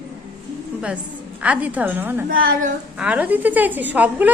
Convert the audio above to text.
বাস, আর দিতে হবে না, না আরো দিতে চাইছি সবগুলো।